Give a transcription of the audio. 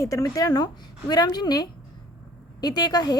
तर मित्रांनो, विरामचिन्हे इथे एक आहे.